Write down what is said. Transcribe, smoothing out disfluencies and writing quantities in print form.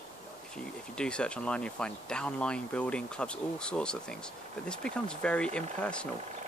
If you do search online, you'll find downline building clubs, all sorts of things. But this becomes very impersonal.